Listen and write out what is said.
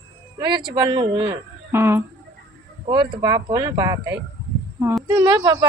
முயற்சி பண்ணுவோம், கோர்த்து பார்ப்போம்னு பார்த்தேன். இதுவுமே.